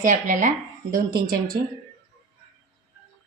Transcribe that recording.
आपल्याला 2-3 चमचे.